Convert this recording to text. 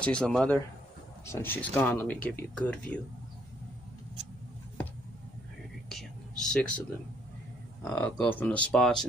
She's the mother. Since she's gone, let me give you a good view. Six of them. Go from the spots.